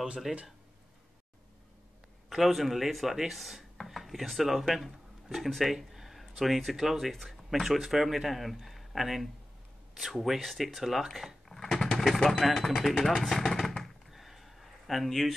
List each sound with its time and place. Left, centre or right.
0.3 s speech: centre
2.2 s speech: centre
14.1 s a sound: centre